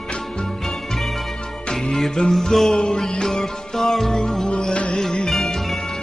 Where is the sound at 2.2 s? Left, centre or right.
Left.